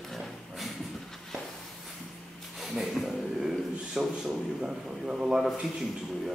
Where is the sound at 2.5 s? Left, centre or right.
Centre.